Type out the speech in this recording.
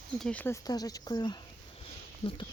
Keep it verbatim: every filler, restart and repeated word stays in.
Дійшли стежечкою до.